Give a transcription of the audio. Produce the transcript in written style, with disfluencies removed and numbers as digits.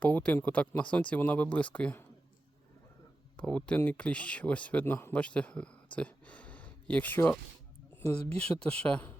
Павутинку так на сонці вона виблискує. Павутинний кліщ. Ось видно, бачите, це. Якщо збільшити ще.